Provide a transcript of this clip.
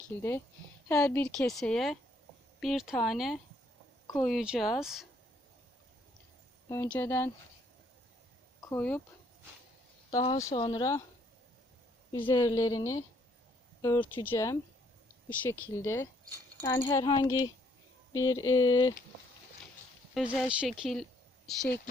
Şekilde her bir keseye bir tane koyacağız. Önceden koyup daha sonra üzerlerini örteceğim. Bu şekilde. Yani herhangi bir özel şekli.